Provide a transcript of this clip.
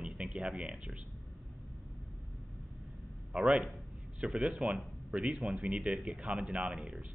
When you think you have your answers. Alrighty, so for this one, for these ones, we need to get common denominators.